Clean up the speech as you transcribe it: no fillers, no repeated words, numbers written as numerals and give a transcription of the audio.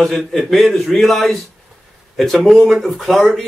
It made us realise it's a moment of clarity.